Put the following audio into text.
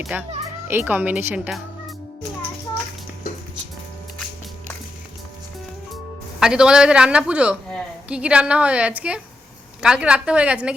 এটা এই কম্বিনেশনটা। আজকে তোমাদের বাড়িতে রান্না পুজো? কি কি রান্না হয় আজকে? কালকে রাত্রে হয়ে গেছে নাকি?